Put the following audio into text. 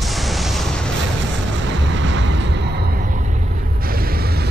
(no speech)